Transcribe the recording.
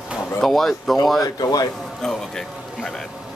Don't wipe, don't wipe. Don't wipe. Oh, okay. My bad.